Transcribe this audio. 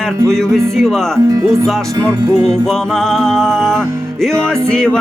Мертвою висіла у зашморку вона. І ось Іван.